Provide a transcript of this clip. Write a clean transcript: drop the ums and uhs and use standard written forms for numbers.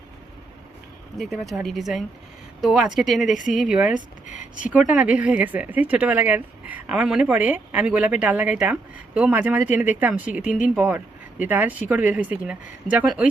দেখতে পাচ্ছ হাড়ি ডিজাইন। তো আজকে টেনে দেখছি ভিউয়ার্স, শিকড়টা না বের হয়ে গেছে। সেই ছোটোবেলাকার আমার মনে পড়ে, আমি গোলাপের ডাল লাগাইতাম, তো মাঝে মাঝে টেনে দেখতাম 3 দিন পর যে তার শিকড় বের হয়েছে কিনা। যখন ওই